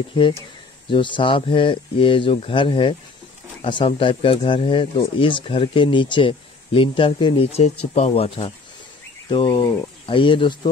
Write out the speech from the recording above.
देखिए जो सांप है, ये जो घर है असम टाइप का घर है, तो इस घर के नीचे लिंटर के नीचे छिपा हुआ था। तो आइए दोस्तों।